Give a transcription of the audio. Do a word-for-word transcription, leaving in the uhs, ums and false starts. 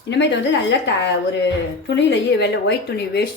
இனிமேல் இதை வந்து நல்லா த ஒரு துணியிலேயே வெள்ளை ஒயிட் துணி வேஸ்ட்.